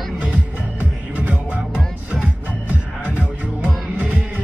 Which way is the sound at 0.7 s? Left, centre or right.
Right.